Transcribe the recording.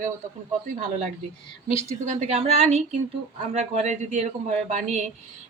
তখন কতই ভালো লাগবে। মিষ্টি দোকান থেকে আমরা আনি, কিন্তু আমরা ঘরে যদি এরকমভাবে বানিয়ে।